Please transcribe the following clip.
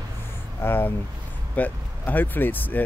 But hopefully it's